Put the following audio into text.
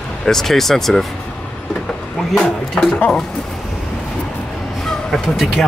It's case sensitive. Well, yeah, I did that. Uh-oh. I put the